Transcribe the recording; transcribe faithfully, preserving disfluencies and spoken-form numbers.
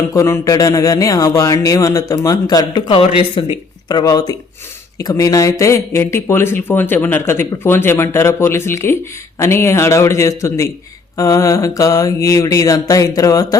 అనుకొని ఉంటాడు అనగానే ఆ వాడిని ఏమన్నతమ్మా ఇంకా అంటూ కవర్ చేస్తుంది ప్రభావతి. ఇక మీనా అయితే ఏంటి పోలీసులు ఫోన్ చేయమన్నారు కదా, ఇప్పుడు ఫోన్ చేయమంటారా పోలీసులకి అని హడావుడి చేస్తుంది. ఇంకా ఈవిడ ఇదంతా అయిన తర్వాత.